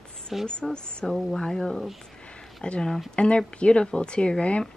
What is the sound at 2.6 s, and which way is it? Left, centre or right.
Speech, left.